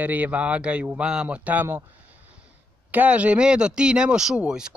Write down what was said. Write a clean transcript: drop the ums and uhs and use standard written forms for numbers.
Vagaju, vamo, tamo. Kaže, Medo, ti ne možeš u vojsku.